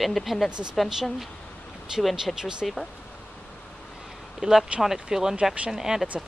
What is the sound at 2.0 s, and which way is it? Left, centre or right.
Speech, centre.